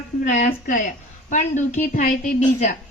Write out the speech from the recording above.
પ્રયાસ કર્યા, પણ દુઃખી થાય તે બીજા.